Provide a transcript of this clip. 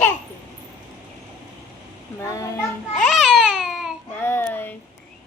Bye. Bye.